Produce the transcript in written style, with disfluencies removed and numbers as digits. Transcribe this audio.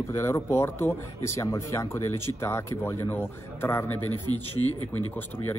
Dell'aeroporto e siamo al fianco delle città che vogliono trarne benefici e quindi costruire.